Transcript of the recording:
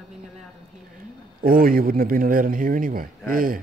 Or you wouldn't have been allowed in here anyway. Yeah.